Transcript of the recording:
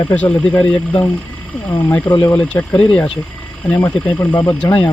FSL અધિકારી એકદમ micro લેવલે ચેક કરી રહ્યા છે અને એમાંથી કંઈ પણ બાબત જણાઈ આવે.